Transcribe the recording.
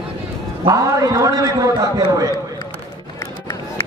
और इन्होंने भी गोल दागते हुए।